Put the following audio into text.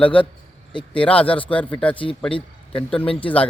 लगत एक 13,000 स्क्वेअर फीटाची पडीत कॅन्टोन्मेंटची जागा.